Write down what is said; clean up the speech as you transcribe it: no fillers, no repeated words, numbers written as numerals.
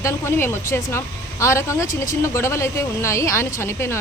అనుకొని మేము వచ్చేసినాం. ఆ రకంగా చిన్న చిన్న గొడవలు అయితే ఉన్నాయి. ఆయన చనిపోయినాడు.